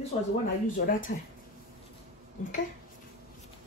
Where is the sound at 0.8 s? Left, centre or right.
Left.